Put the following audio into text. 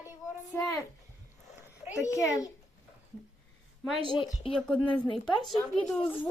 Це таке майже як одне з найперших відео з.